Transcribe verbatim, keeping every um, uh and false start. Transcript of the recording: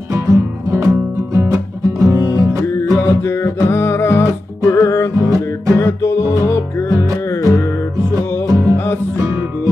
Un día te darás cuenta de que todo lo que he hecho ha sido.